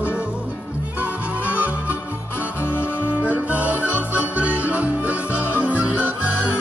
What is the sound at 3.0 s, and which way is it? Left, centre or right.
Music, centre.